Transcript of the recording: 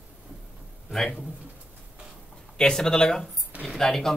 Right को कैसे पता लगा कि किटानी?